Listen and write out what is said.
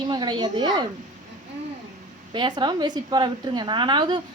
கிடையாது. பேசுகிறவன் பேசிட்டு போகிற, விட்டுருங்க. நானாவது.